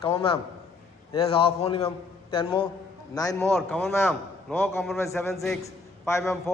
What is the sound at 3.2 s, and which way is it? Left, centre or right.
A man's voice, centre.